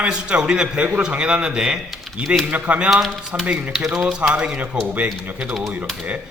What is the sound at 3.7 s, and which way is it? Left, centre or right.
Speech, centre.